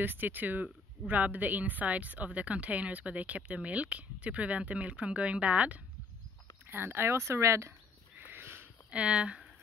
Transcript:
Used it to rub the insides of the containers where they kept the milk to prevent the milk from going bad. And I also read